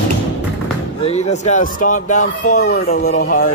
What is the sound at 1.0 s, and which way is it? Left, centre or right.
Speech, left.